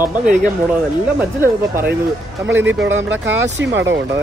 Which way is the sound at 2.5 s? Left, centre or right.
Right.